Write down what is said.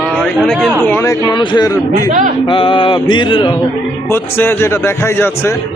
এখানে কিন্তু অনেক মানুষের ভিড় হচ্ছে, যেটা দেখাই যাচ্ছে।